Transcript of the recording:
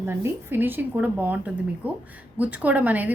ఉందండి. ఫినిషింగ్ కూడా బాగుంటుంది మీకు, గుచ్చుకోవడం అనేది.